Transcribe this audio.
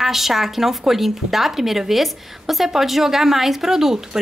Achar que não ficou limpo da primeira vez, você pode jogar mais produto. Por